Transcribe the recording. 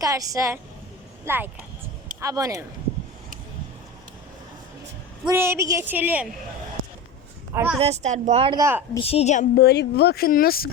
Çıkarsa like at. Abone ol. Buraya bir geçelim. Arkadaşlar, bu arada bir şey diyeceğim. Böyle bir bakın nasıl.